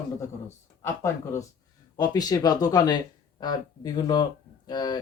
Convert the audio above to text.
খরচ, আপ্যায়ন খরচ, অফিসে বা দোকানে বিভিন্ন।